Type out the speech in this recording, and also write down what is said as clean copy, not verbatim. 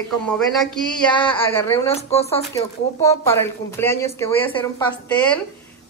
Como ven aquí ya agarré unas cosas que ocupo para el cumpleaños, que voy a hacer un pastel.